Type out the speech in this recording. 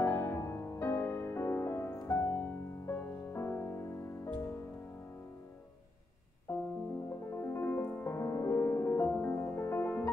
(no speech)